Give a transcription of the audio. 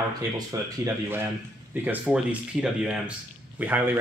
Cables for the PWM, because for these PWMs, we highly